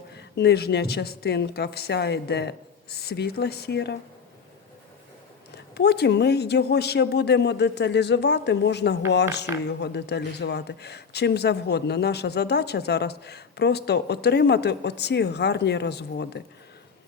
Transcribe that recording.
Нижня частинка вся йде світла сіра. Потім ми його ще будемо деталізувати, можна гуашю його деталізувати, чим завгодно. Наша задача зараз просто отримати оці гарні розводи.